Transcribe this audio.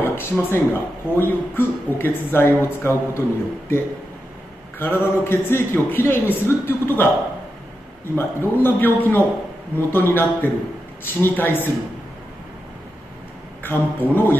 発揮しませんが、こういう駆瘀血剤を使うことによって体の血液をきれいにするっていうことが、今いろんな病気の元になっている血に対する漢方の。